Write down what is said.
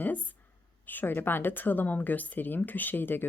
Şöyle ben de tığlamamı göstereyim. Köşeyi de